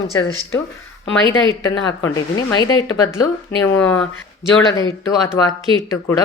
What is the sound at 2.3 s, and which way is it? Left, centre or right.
Speech, centre.